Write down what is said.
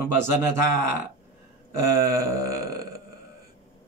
បើសិនថាអឺ។